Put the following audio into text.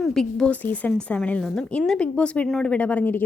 Big boss season 7-ൽ നിന്നും ഇന്ന് big boss വീടിനോട് വിട പറഞ്ഞിരിക്കുന്നത്.